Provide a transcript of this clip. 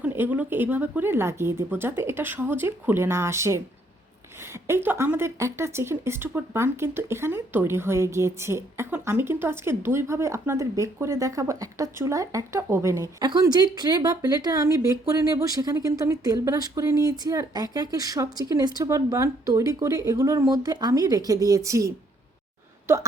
এখন এগুলোকে এইভাবে করে লাগিয়ে দেবো যাতে এটা সহজে খুলে না আসে। এই তো আমাদের একটা চিকেন স্টপট বান কিন্তু এখানে তৈরি হয়ে গিয়েছে। এখন আমি কিন্তু আজকে দুইভাবে আপনাদের বেক করে দেখাবো, একটা চুলায় একটা ওভেনে। এখন যে ট্রে বা প্লেটে আমি বেক করে নেব সেখানে কিন্তু আমি তেল ব্রাশ করে নিয়েছি আর একে একে সব চিকেন স্টপট বান তৈরি করে এগুলোর মধ্যে আমি রেখে দিয়েছি। তো।